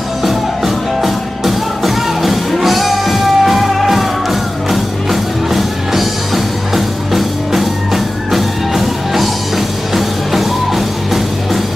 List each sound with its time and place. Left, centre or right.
1.0 s music: centre